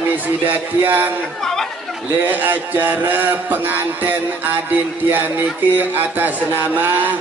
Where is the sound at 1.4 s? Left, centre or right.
Centre.